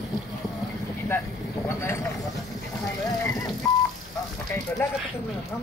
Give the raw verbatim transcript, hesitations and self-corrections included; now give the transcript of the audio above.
Quita, guarda eso, guarda eso. Ok. Relájate, carnal.